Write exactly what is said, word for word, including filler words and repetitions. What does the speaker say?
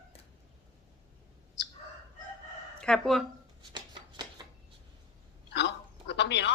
ค่ะปู่ เอาก็ต้องมีเนาะ